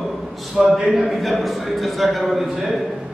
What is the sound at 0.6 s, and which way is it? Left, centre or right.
Speech, right.